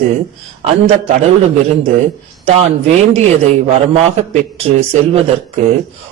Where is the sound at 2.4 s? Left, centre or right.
Right.